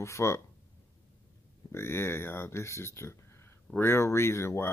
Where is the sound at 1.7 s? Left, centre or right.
Left.